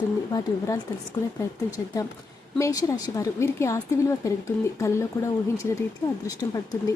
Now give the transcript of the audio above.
వాటి వివరాలు తెలుసుకునే ప్రయత్నం చేద్దాం. మేషరాశి వారు, వీరికి ఆస్తి విలువ పెరుగుతుంది. కలలో కూడా ఊహించిన రీతిలో అదృష్టం పడుతుంది.